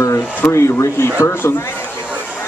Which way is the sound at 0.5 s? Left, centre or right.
Left.